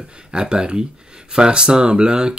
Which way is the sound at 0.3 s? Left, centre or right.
Right.